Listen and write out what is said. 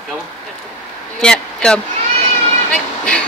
Go. Yeah, go.